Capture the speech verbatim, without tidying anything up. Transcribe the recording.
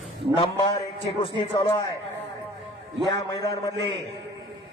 Number एक ची कुस्ती चालू आहे या मैदानमधली.